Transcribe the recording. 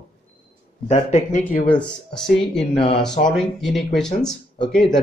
That technique you will see in solving inequations. Okay, that